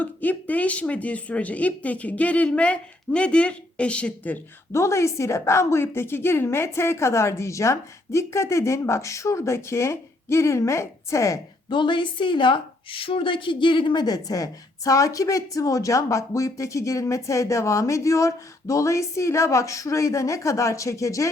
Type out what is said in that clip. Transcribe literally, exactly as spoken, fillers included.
İp değişmediği sürece ipteki gerilme nedir? Eşittir. Dolayısıyla ben bu ipteki gerilmeye T kadar diyeceğim. Dikkat edin, bak şuradaki gerilme T. Dolayısıyla şuradaki gerilme de T. Takip ettim hocam. Bak bu ipteki gerilme T devam ediyor. Dolayısıyla bak şurayı da ne kadar çekecek?